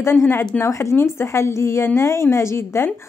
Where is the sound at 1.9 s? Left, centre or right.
Left.